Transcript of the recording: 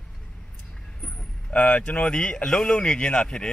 အဲကျွန်တော်ဒီအလုပ်လုပ်နေခြင်းသာဖြစ်တယ်။